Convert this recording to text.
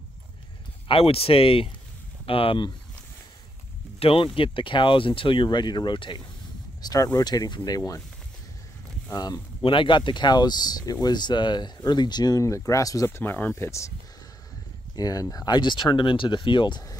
I would say don't get the cows until you're ready to rotate. Start rotating from day one. When I got the cows, it was early June. The grass was up to my armpits. And I just turned them into the field.